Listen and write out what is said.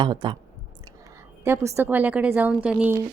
होता. त्या पुस्तकवाल्याकडे जाऊन त्यांनी.